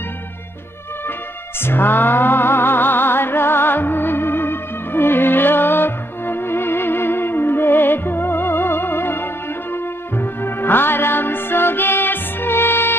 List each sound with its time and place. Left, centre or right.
1.6 s music: left